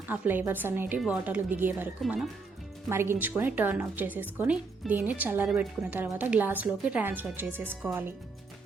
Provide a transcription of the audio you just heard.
ఆ ఫ్లేవర్స్ అనేటివి వాటర్లో దిగే వరకు మనం మరిగించుకొని టర్న్ ఆఫ్ చేసేసుకొని దీన్ని చల్లారబెట్టుకున్న తర్వాత గ్లాస్లోకి ట్రాన్స్ఫర్ చేసేసుకోవాలి.